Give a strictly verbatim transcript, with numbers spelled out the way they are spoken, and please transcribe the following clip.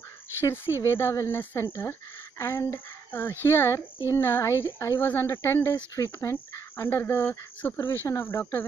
Sirsi Veda Wellness Center, and uh, here in uh, I, I was under ten days treatment under the supervision of Doctor.